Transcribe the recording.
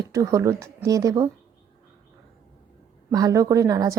একটু হলুদ দিয়ে দেব। ভালো করে নাড়া।